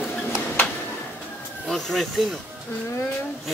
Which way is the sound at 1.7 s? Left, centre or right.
Centre.